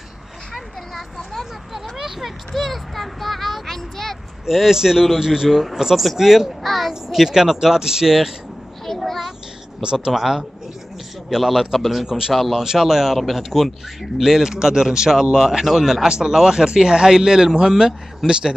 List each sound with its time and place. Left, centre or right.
1.7 s speech: centre
2.5 s speech: centre
4.5 s speech: centre
5.5 s speech: centre
6.6 s speech: centre
6.9 s speech: centre
8.8 s child singing: centre
9.8 s speech: centre
12.6 s speech: centre
14.2 s a man's voice: centre